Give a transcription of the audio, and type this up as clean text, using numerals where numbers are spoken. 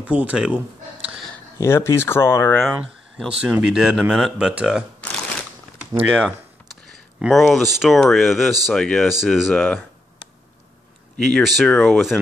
Pool table. Yep, he's crawling around. He'll soon be dead in a minute, but yeah. Moral of the story of this, I guess, is eat your cereal within